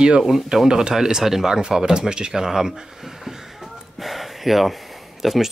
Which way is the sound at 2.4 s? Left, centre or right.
Centre.